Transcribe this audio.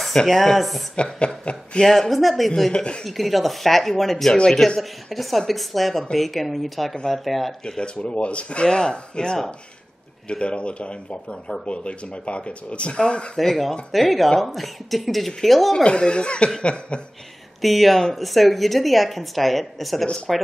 Yes. Yeah, wasn't that you could eat all the fat you wanted to? Yes, I just saw a big slab of bacon when you talk about that. Yeah, that's what it was. Yeah, yeah. So, did that all the time, walked around hard-boiled eggs in my pocket. So it's Oh, there you go. There you go. Did you peel them or were they just... So you did the Atkins diet, so that was quite a